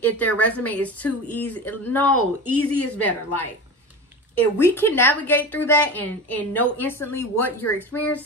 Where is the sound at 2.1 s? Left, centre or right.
Left.